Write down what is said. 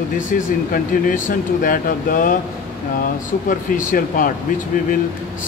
This is in continuation to that of the superficial part, which we will